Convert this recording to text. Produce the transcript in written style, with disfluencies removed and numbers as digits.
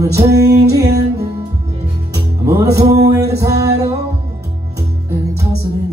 Change the ending. I'm gonna throw away the title and toss it in.